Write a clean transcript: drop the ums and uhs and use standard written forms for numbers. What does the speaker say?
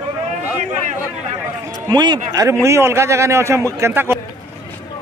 ଆରେ ମୁଇଁ ଅଲଗା ଜାଗାନେ ଅଛେ, ମୁଇଁ କେନ୍ତା।